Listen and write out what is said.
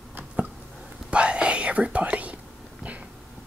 But hey, everybody.